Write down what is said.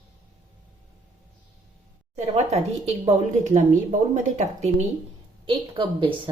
सर्वात आधी एक बाउल घेतला मी. बाउलमध्ये टाकते मी 1 कप बेसन.